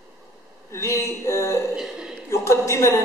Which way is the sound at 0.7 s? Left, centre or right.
Left.